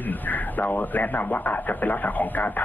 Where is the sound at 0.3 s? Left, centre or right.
Left.